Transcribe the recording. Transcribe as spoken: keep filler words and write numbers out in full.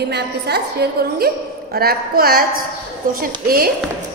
मैं आपके साथ शेयर करूंगी और आपको आज क्वेश्चन ए।